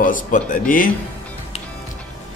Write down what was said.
Hotspot tadi.